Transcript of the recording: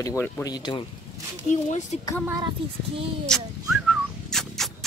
What are you doing? He wants to come out of his cage.